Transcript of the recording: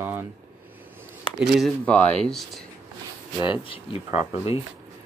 On. It is advised that you properly